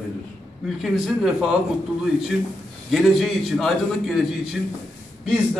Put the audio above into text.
Verir. Ülkemizin refahı, mutluluğu için, geleceği için, aydınlık geleceği için biz de